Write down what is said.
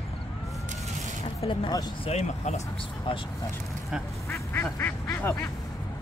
عارفه لما هاش زعيمه خلاص، هاش هاش ها ها.